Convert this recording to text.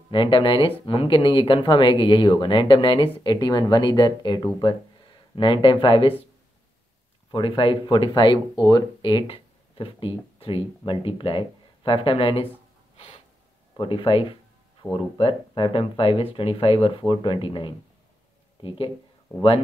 9 time 9 is, मुमकिन नहीं, ये कंफर्म है कि यही होगा। 9 टाइम 9 is 81, 1 इधर 8 ऊपर। 9 टाइम 5 is 45, 45 और 8 53 multiply. 5 time 9 is 45, 4 ऊपर। 5 टाइम 5 is 25 और 4 29, ठीक है। 1।